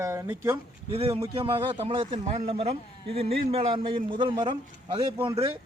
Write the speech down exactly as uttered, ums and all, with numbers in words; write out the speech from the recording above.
நிற்கும். இது முக்கியமாக தமிழகத்தின் மாநில மரம். இது நீர் மேலாண்மையின் முதல் மரம். அதே போன்று.